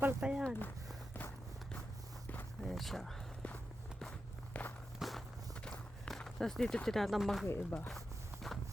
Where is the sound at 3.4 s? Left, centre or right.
Centre.